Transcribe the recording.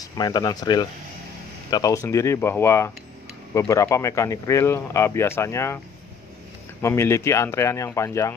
Maintenance reel. Kita tahu sendiri bahwa beberapa mekanik reel biasanya memiliki antrean yang panjang.